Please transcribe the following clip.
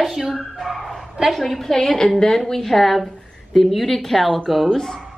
Bless you. Bless you, are you playing? And then we have the muted calicos.